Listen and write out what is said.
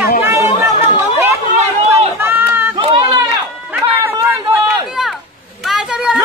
Uống hết 1/3. 30 rồi. Và chai bia.